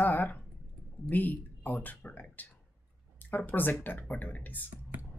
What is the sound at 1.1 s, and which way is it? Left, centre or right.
Speech, left.